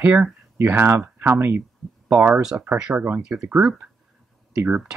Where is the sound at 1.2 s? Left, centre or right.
Right.